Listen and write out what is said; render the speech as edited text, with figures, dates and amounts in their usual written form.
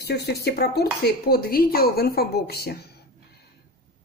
Все пропорции под видео в инфобоксе.